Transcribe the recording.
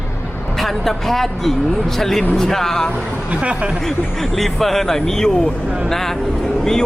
ทันตแพทย์หญิงชลินยา refer หน่อยมีอยู่นะฮะมีอยู่.